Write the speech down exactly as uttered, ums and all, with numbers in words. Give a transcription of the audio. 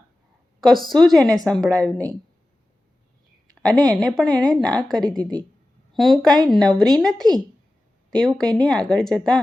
કશું જ એને સંભળાયું નહીં અને એને પણ એણે ના કરી દીધી. હું કાંઈ નવરી નથી, તેવું કહીને આગળ જતાં.